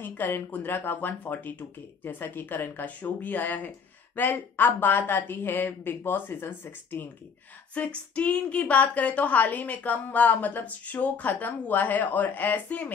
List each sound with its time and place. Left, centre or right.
0.0 s speech: left